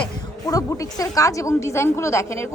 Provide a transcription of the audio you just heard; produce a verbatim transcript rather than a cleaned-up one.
পুরো বুটিক্সের কাজ এবং ডিজাইনগুলো দেখেন, এরকম।